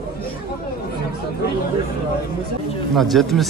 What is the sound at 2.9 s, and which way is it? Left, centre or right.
Speech, centre.